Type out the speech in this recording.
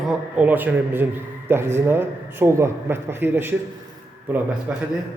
Olarkən evimizin dəhlizinə solda mətbəx yerləşir. Bura mətbəxidir.